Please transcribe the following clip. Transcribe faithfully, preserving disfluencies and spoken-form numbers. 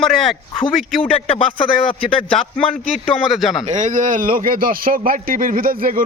এক খুবই কিউট একটা বাচ্চা দেখা যাচ্ছে, এটা জাতমান কি একটু আমাদের জানান। এই যে লোকে দর্শক ভাই টিভির ভিতর যে গরু।